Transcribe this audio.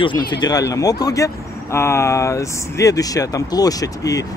Южном федеральном округе. Следующая там площадь и